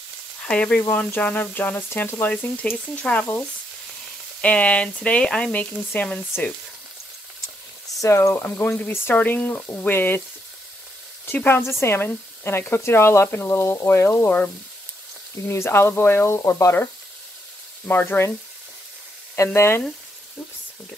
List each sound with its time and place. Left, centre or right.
0.5 s speech: centre
0.7 s speech: left
8.0 s frying: left
8.5 s speech: left
11.2 s speech: left
14.2 s speech: left
15.4 s speech: left
17.8 s speech: left
19.3 s speech: left